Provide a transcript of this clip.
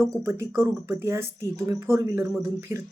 लोकपती करोडपती असती, तुम्ही फोर व्हीलरमधून फिरता.